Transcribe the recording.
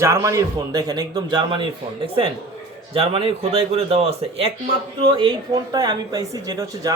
জার্মানির ফোন দেখেন, একদম জার্মানির ফোন দেখছেন, জার্মানির খোদাই করে দেওয়া আছে। একমাত্র এই ফোনটাই আমি পাইছি যেটা হচ্ছে।